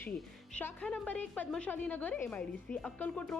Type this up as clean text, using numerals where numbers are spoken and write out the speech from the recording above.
शाखा number 1, Padmashali Nagar, MIDC, Akkalkot road.